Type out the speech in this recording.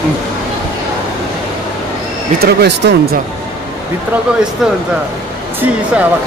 भित्रको यस्तो हुन्छ, भित्रको यस्तो हुन्छ। चिसो हावा।